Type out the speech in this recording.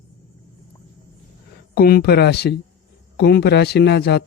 કુંભ રાશિ. કુંભ રાશિના જાતકો.